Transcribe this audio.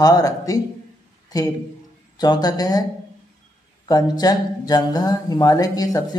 रखते थे। चौथा क्या है? कंचनजंघा हिमालय के सबसे